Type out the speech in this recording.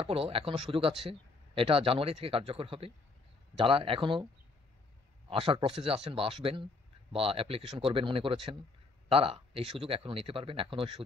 তারপরও এখনও সুযোগ আছে, এটা জানুয়ারি থেকে কার্যকর হবে। যারা এখনও আসার প্রসেসে আছেন বা আসবেন বা অ্যাপ্লিকেশন করবেন মনে করেছেন, তারা এই সুযোগ এখনও নিতে পারবেন। এখনও।